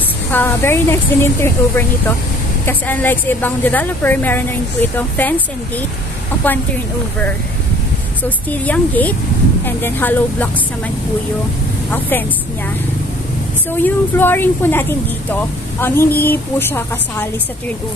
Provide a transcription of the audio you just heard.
Very nice din yung turnover nito. Kasi unlike sa ibang developer, meron na rin po itong fence and gate upon turnover. So, steel yung gate and then hollow blocks naman po yung fence niya. So, yung flooring po natin dito, hindi po siya kasali sa turnover.